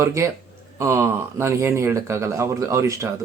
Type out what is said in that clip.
ಅವ್ರಿಗೆ ನಾನು ಏನು ಹೇಳೋಕ್ಕಾಗಲ್ಲ, ಅವ್ರ ಇಷ್ಟ ಅದು.